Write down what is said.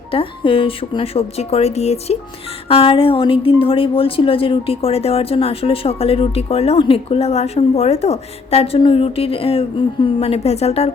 একটা শুকনো সবজি করে দিয়েছি। আর অনেক দিন ধরেই বলছিল যে রুটি করে দেওয়ার জন্য। আসলে সকালে রুটি করলে অনেকগুলো বাসন পড়ে, তো তার জন্য রুটির মানে ভেজালটা আর।